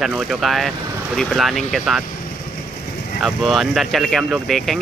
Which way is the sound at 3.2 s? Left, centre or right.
Centre.